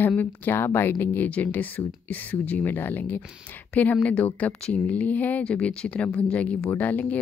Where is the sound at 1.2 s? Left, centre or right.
Left.